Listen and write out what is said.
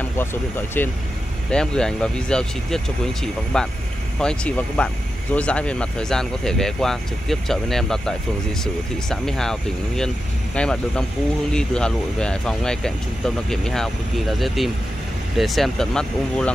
Qua số điện thoại trên để em gửi ảnh và video chi tiết cho quý anh chị và các bạn. Hoặc anh chị và các bạn rỗi rãi về mặt thời gian có thể ghé qua trực tiếp chợ bên em đặt tại phường Dị Sử, thị xã Mỹ Hào, tỉnh Hưng Yên, ngay mặt đường Năm Cũ hướng đi từ Hà Nội về Hải Phòng, ngay cạnh trung tâm đăng kiểm Mỹ Hào, cực kỳ là dễ tìm để xem tận mắt ôm vô lăng.